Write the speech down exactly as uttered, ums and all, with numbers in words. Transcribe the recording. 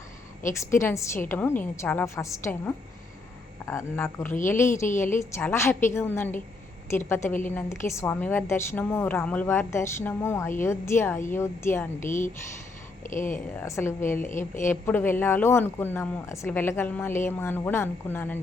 Experience చేయటము నేను చాలా ఫస్ట్ టైము. నాకు రియలీ రియలీ చాలా హ్యాపీగా ఉందండి తిరుపతి వెళ్ళినందుకే. స్వామివారి దర్శనము, రాముల వారి దర్శనము, అయోధ్య అయోధ్య అండి. అసలు ఎప్పుడు వెళ్ళాలో అనుకున్నాము, అసలు వెళ్ళగలమా లేమా అని కూడా అనుకున్నానండి.